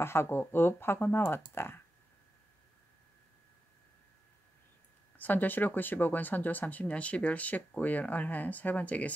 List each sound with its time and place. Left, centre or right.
0.0 s speech: left
5.1 s speech: left